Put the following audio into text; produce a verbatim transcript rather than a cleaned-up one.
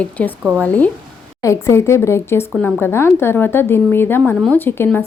చేసుకోవాలి. ఎగ్స్ అయితే బ్రేక్ చేసుకున్నాం కదా, తర్వాత దీని మీద మనము చికెన్.